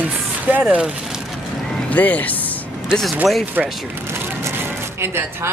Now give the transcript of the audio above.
Instead of this. This is way fresher. And that time.